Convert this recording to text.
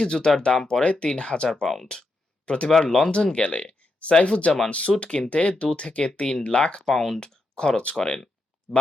জুতার দাম পড়ে ৩,০০০ পাউন্ড। প্রতিবার লন্ডন গেলে সাইফুজ্জামান স্যুট কিনতে ২ থেকে ৩ লাখ পাউন্ড খরচ করেন।